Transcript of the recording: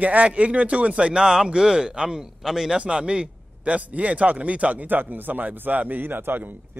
Can act ignorant to it and say, nah, I'm good. I mean, that's not me. He ain't talking to me talking. He talking to somebody beside me. He not talking.